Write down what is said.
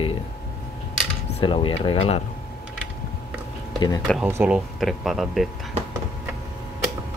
Se la voy a regalar. Quienes trajo solo tres patas de esta.